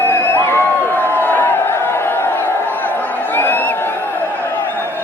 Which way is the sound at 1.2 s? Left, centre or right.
Left.